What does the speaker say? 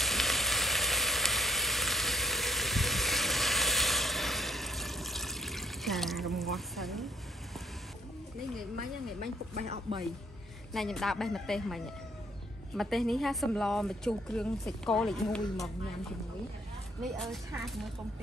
ចារងាស់សិននេះងាយមិញពុកបេះអស់3ណែខ្ញុំដើរបេះម្ទេសមិញម្ទេសនេះហាសម្លម្ជូរគ្រឿងសាច់គោលេខ1មកញ៉ាំជាមួយនេះឆាជាមួយពង។